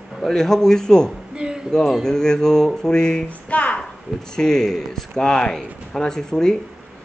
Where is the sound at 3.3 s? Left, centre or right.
Left.